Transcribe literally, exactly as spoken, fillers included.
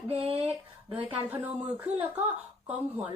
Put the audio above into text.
ด็กๆ โดยการพนมมือขึ้นแล้วก็ก้มหัว